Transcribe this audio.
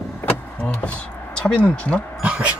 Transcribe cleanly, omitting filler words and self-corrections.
아, 씨. 차비는 주나?